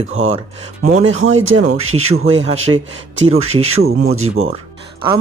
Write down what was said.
ঘর, মনে হয় যেন শিশু হয়ে হাসে চিরশিশু মজিবর।